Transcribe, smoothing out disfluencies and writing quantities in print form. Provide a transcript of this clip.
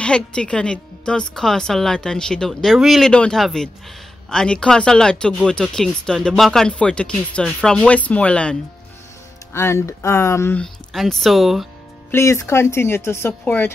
Hectic, and it does cost a lot, and they really don't have it, and it costs a lot to go to Kingston, the back and forth to Kingston from Westmoreland. And so please continue to support.